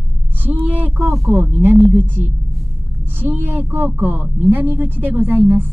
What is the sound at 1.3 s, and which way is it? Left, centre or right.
Speech, right.